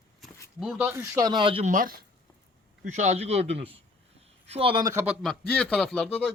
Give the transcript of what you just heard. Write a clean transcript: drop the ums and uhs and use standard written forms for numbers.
Burada 3 tane ağacım var. 3 ağacı gördünüz. Şu alanı kapatmak. Diğer taraflarda da.